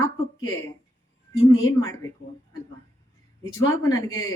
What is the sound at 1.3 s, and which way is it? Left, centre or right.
Speech, left.